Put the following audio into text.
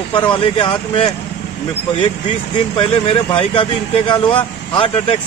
ऊपर वाले के हाथ में। एक 20 दिन पहले मेरे भाई का भी इंतकाल हुआ हार्ट अटैक।